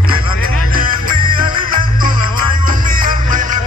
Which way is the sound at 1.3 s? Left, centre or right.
Centre.